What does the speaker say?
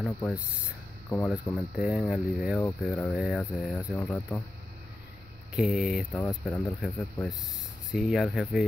Bueno, pues como les comenté en el video que grabé hace un rato, que estaba esperando al jefe, pues sí, ya el jefe.